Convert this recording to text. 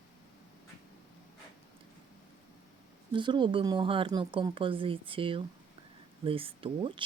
Зробимо гарну композицію листочків.